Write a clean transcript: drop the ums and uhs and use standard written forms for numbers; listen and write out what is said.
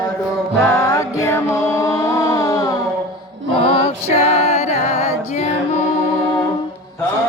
భాగ్యము మోక్ష రాజ్యము.